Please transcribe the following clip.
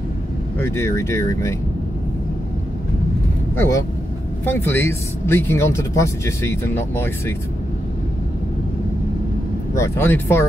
Oh dearie, dearie me. Oh well, thankfully it's leaking onto the passenger seat and not my seat. Right, I need to fire